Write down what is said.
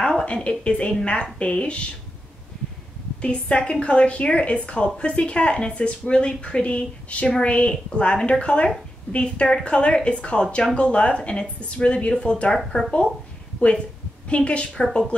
And it is a matte beige. The second color here is called Pussycat, and it's this really pretty shimmery lavender color. The third color is called Jungle Love, and it's this really beautiful dark purple with pinkish purple.